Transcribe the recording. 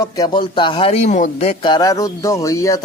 কেবল তাহারই মধ্যে কারারুদ্ধ হইয়া।